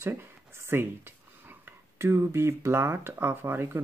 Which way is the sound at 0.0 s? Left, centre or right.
Right.